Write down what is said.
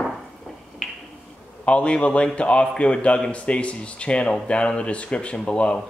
I'll leave a link to Off Grid with Doug and Stacy's channel down in the description below.